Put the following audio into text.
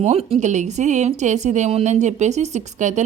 ఇంకా లెగిసి ఏం చేసేది ఏముందని చెప్పేసి 6కి అయితే.